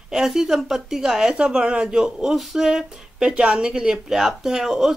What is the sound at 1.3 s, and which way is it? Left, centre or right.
Speech, right.